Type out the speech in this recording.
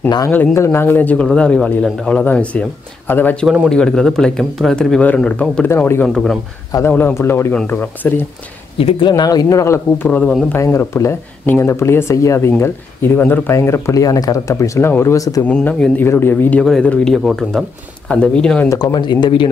நாங்கள் எங்களை நாங்களே வச்சுக்கொள்வது அறிவாளிகள், அவ்வளோதான் விஷயம். அதை வச்சுக்கொண்டு முடிவு எடுக்கிறது பிழைக்கும். பிறகு திருப்பி வேறு ஒன்று எடுப்போம். இப்படி தான் ஓடிக்கொண்டிருக்கிறோம். அதான் உலகம் ஃபுல்லாக ஓடிக்கொண்டிருக்கிறோம். சரி, இதுக்குள்ள நாங்கள் இன்னொரு ஆளை கூப்பிடுறது வந்து பயங்கர பிள்ளை. நீங்கள் அந்த பிள்ளையை செய்யாதீங்கள், இது வந்து ஒரு பயங்கர பிள்ளையான கருத்து அப்படின்னு சொல்லி நாங்கள் ஒரு வருஷத்துக்கு முன்னம் இவருடைய வீடியோக்கள் எதிர் வீடியோ போட்டிருந்தோம். அந்த வீடியோ நாங்கள் இந்த கமெண்ட்ஸ் இந்த வீடியோ.